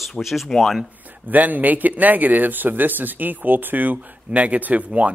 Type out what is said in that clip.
Which is 1, then make it negative, so this is equal to negative 1.